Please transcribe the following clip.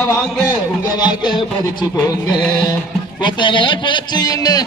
வாங்க உங்க வாக்க பதிச்சு போங்க. ஒத்தவ புரட்சி என்ன.